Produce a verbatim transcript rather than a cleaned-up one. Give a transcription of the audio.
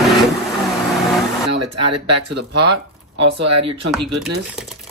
Now let's add it back to the pot. Also add your chunky goodness.